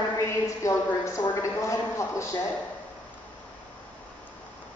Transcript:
Ingredients field group, so we're going to go ahead and publish it.